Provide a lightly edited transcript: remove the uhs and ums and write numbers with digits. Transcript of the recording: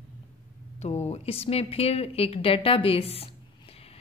तो इसमें फिर एक डेटाबेस।